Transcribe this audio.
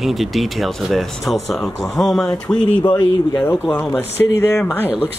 Painted detail to this. Tulsa, Oklahoma, Tweety Boy, we got Oklahoma City there. My, it looks